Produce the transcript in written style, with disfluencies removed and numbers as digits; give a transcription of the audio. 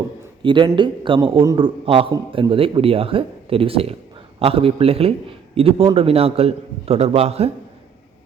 2, 1 ஆகும் என்பதை விடையாக தெரிவு செய்யலாம். ஆகவே பிள்ளைகளை, இது போன்ற வினாக்கள் தொடர்பாக.